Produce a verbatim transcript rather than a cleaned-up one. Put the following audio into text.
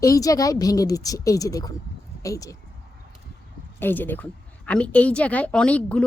এই জায়গায় ভেঙে দিচ্ছি। এই যে দেখুন, এই যে এই যে দেখুন, আমি এই জায়গায় অনেকগুলো।